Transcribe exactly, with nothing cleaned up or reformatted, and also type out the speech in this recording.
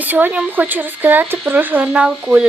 Сьогодні я вам хочу розказати про журнал Кулі.